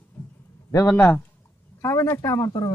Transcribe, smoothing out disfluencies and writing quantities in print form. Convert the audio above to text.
দেবেন না? খাবেন একটা আমার তরফে।